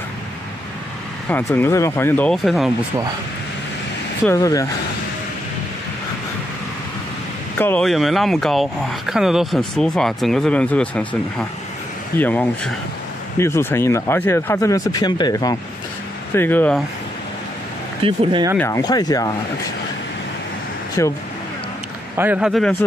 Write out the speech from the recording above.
看整个这边环境都非常的不错，住在这边，高楼也没那么高啊，看着都很舒服啊。整个这边这个城市，你看，一眼望过去，绿树成荫的，而且它这边是偏北方，这个比莆田要凉快一些啊。而且它这边是。